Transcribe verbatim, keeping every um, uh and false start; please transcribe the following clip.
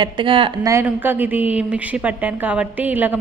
మెత్తగా నేను ఇంకా ఇది మిక్సీ పట్టాను కాబట్టి ఇలాగ.